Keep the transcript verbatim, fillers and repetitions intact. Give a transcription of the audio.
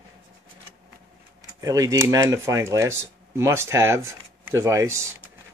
L E D magnifying glass, must have device.